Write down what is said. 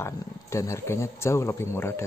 Dan harganya jauh lebih murah.